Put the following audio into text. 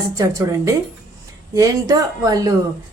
ఇచ్చాడు చూడండి. ఏంటో వాళ్ళు.